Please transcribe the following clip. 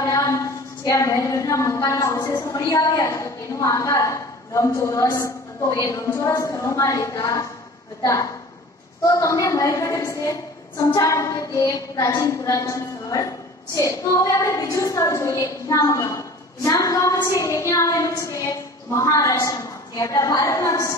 જ્યાં મહેરગઢના મકાનના અવશેષો મળી આવ્યા તો તેનો આકાર લંબચોરસ હતો. એ લંબચોરસ ઘરોમાં રહેતા હતા. તો તમને મહેરગઢ વિશે સમજાણું કે તે પ્રાચીન પુરાતન સ્થળ છે. તો હવે આપણે બીજું સ્થળ જોઈએ, ઇનામગામ. ઇનામગામ છે એ ક્યાં આવેલું છે? મહારાષ્ટ્રમાં, જે આપણા ભારતમાં જ.